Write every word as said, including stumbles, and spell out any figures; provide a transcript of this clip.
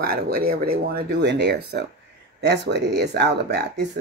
Or whatever they want to do in there. So that's what it is all about. This is.